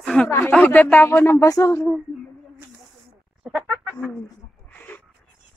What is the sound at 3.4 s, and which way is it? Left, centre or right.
Chicken, centre.